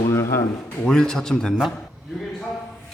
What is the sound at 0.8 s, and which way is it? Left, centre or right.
Speech, centre.